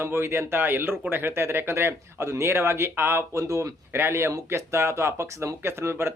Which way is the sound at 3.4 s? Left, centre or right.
Right.